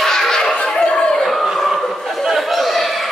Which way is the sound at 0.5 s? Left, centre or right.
Centre.